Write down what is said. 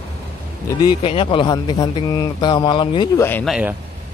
Jadi kayaknya kalau hunting-hunting tengah malam gini juga enak ya.